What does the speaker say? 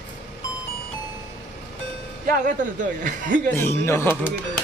Ya, gástalo todo ya. No.